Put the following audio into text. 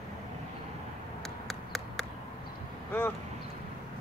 Well.